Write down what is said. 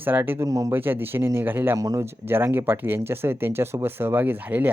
सराटीतून मुंबईच्या दिशेने निघालेल्या मनोज जरांगे पाटील यांच्यासह त्यांच्यासोबत सहभागी झालेल्या.